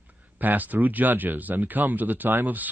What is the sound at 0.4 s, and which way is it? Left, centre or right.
Speech, right.